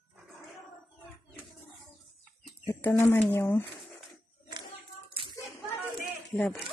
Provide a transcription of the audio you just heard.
Ito naman yung